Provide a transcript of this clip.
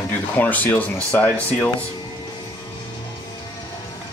Do the corner seals and the side seals.